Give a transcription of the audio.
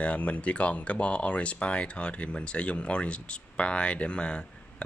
Mình chỉ còn cái bo Orange Pi thôi thì mình sẽ dùng Orange Pi để mà.